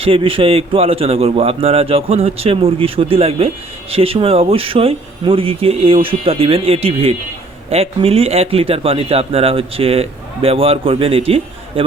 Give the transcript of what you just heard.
সে বিষয়ে একটু আলোচনা করব। আপনারা যখন হচ্ছে মুরগি সর্দি লাগবে সে সময় অবশ্যই মুরগিকে এই ওষুধটা দিবেন, এটিভেট 1 মিলি 1 লিটার পানিতে আপনারা হচ্ছে ব্যবহার করবেন এটি।